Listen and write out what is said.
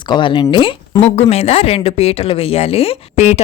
కోవాలండి. ముగ్గు మీద 2 పీటలు వేయాలి. పీట.